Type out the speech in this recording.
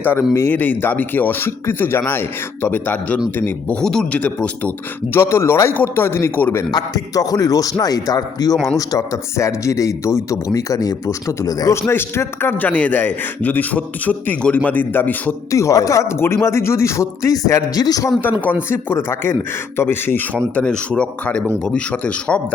তার মেয়ের এই দাবিকে অস্বীকৃত জানায়, তবে তার জন্য তিনি বহুদূর যেতে প্রস্তুত, যত লড়াই করতে হয় তিনি করবেন। আর ঠিক তখনই রোশনাই তার প্রিয় মানুষটা অর্থাৎ স্যারজির এই দ্বৈত ভূমিকা নিয়ে প্রশ্ন তুলে দেয়। রোশনাই স্ট্রেট কাট জানিয়ে দেয়, যদি সত্যি সত্যি গরিমাদির দাবি সত্যি হয়, অর্থাৎ গরিমাদি যদি সত্যিই স্যারজিরই সন্তান কনসিভ করে থাকেন, তবে সেই সন্তানের সুরক্ষার এবং ভবিষ্যতের সব